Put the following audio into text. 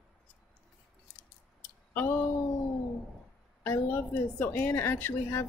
Oh, I love this. So, and I actually have